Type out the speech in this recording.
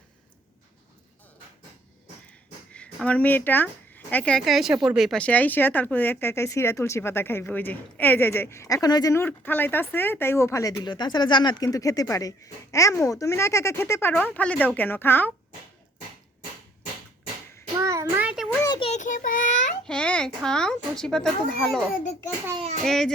আমার মেয়েটা একা একা এসে পড়বে এই পাশে, আইসা তারপরে একা একা সিরা তুলসী পাতা খাইবে। ওই যে এই যে যে এখন ওই যে নূর ফালাইতাছে, তাই ও ফালে দিল। তাছাড়া জান্নাত কিন্তু খেতে পারে। এমো তুমি না একা একা খেতে পারো, ফালে দাও কেন, খাও। হ্যাঁ খাও, তুলসী পাতা তো ভালো। এই যে।